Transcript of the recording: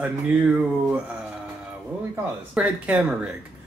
A new, what do we call this? Overhead camera rig.